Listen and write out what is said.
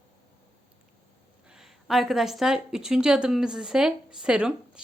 Arkadaşlar, üçüncü adımımız ise serum.